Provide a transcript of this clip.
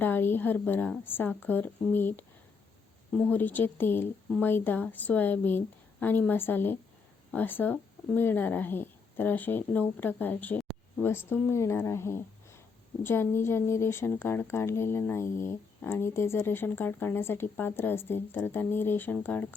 डाळी, हरभरा, साखर, मीठ, मोहरीचे तेल, मैदा, सोयाबीन आणि मसाले असं मिळणार आहे. तर असे 9 प्रकारचे वस्तू मिळणार आहे. ज्यांनी ज्यांनी रेशन कार्ड काढलेलं नाही आहे आणि ते जर रेशन कार्ड काढण्यासाठी पात्र असतील तर त्यांनी रेशन कार्ड.